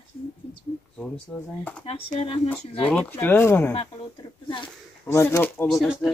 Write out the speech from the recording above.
Tinchmi? Zo'rmisiz o'zingiz? Yaxshi, rahmat, shunday. Zo'r bo'pti-ku mana. Nima qilib o'tiribmiz. Hurmatli obunachilar.